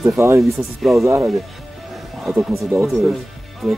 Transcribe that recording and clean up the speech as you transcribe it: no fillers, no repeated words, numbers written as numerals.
To je chalani, by som si spravil v záhrade. A toľko sa dá otvoriť.